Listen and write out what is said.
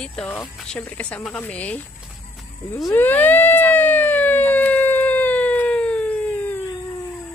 Dito, syempre kasama kami. Siyempre, kasama yung magaganda.